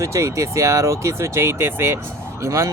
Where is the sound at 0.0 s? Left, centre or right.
Right.